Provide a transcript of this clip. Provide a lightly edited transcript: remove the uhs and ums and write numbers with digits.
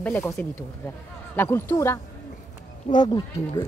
Belle cose di Torre. La cultura? La cultura.